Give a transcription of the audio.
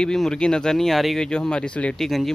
भी मुर्गी नज़र नहीं आ रही है। जो हमारी स्लेटी गंजी।